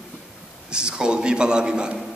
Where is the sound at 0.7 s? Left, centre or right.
Centre.